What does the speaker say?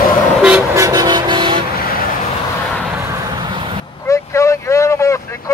Quit killing animals and quit.